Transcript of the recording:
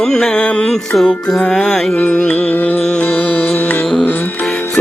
มนำสุขให้